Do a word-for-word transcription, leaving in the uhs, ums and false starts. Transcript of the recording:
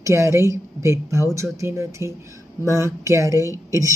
ક્યારેય ભેદભાવ જોતી નથી, મા ક્યારેય.